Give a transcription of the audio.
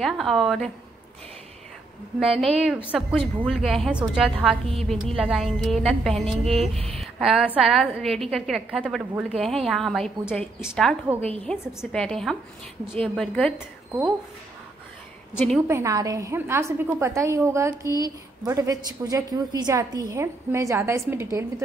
और मैंने सब कुछ भूल गए हैं। सोचा था कि बिंदी लगाएंगे, नथ पहनेंगे, सारा रेडी करके रखा था, बट भूल गए हैं। यहाँ हमारी पूजा स्टार्ट हो गई है। सबसे पहले हम बरगद को जनेऊ पहना रहे हैं। आप सभी को पता ही होगा कि वट वृक्ष पूजा क्यों की जाती है। मैं ज़्यादा इसमें डिटेल में तो